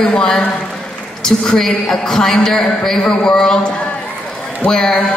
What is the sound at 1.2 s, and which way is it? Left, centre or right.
A man's voice, centre.